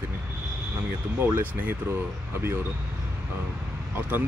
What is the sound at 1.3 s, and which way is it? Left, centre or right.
Speech, right.